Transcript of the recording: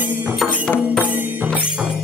(no speech)